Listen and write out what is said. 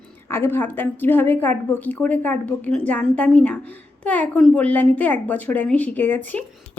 আগে ভাবতাম কীভাবে কাটবো, কী করে কাটবো, জানতামই না। তো এখন বললামই তো এক বছরে আমি শিখে গেছি।